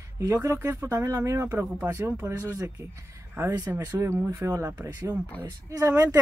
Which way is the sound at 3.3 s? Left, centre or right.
Right.